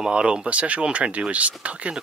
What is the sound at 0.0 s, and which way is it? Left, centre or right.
Speech, centre.